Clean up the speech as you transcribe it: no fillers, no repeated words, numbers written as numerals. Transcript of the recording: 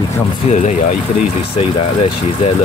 Come through, there you are. You can easily see that. There she is there, look.